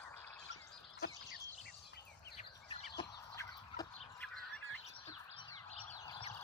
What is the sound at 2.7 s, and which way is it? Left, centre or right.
Chicken, centre.